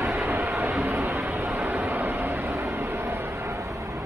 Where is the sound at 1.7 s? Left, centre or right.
Right.